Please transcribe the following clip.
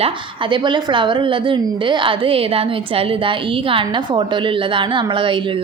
അതേപോലെ ഫ്ലവർ ഉള്ളത് ഉണ്ട്. അത് ഏതാണെന്ന് വെച്ചാൽ ഇതാ ഈ കാണുന്ന ഫോട്ടോയിലുള്ളതാണ് നമ്മളെ കയ്യിലുള്ളത്.